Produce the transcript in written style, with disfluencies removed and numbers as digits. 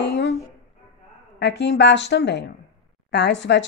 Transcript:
Aqui embaixo também, ó, tá? Isso vai te